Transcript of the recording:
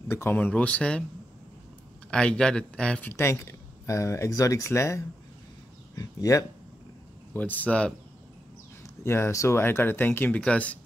The common Rosehare. I have to thank Exotic Slayer. Yep. What's up? Yeah, so I gotta thank him because